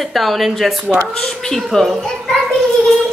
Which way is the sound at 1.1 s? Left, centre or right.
Centre.